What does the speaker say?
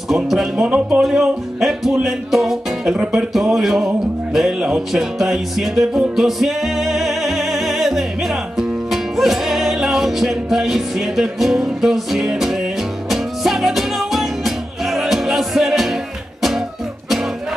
Contra el monopolio es pulento el repertorio de la 87.7. Mira, de la 87.7. Sácate una buena, la radio placer.